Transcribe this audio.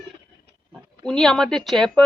উনি আমাদের।